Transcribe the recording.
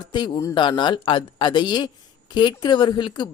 உண்டானால் அதையே கேட்கிறவர்களுக்கு.